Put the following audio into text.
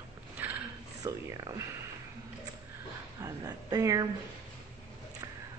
So yeah, I have that there.